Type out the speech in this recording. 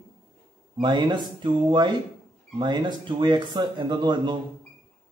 Minus 2y minus 2x എന്തെന്ന് വരുന്നു?